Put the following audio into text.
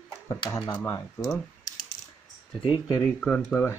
bertahan lama itu. Jadi dari ground bawah.